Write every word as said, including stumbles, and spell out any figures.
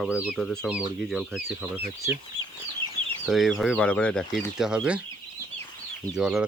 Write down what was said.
খাবারের গোটাতে সব মুরগি জল খাচ্ছে, খাবার খাচ্ছে। তো এইভাবে বারে বারে ডাকিয়ে দিতে হবে জল আর।